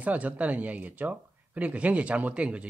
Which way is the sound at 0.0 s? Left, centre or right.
Right.